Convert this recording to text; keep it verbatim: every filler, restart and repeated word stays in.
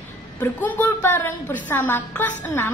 Berkumpul bareng bersama kelas enam.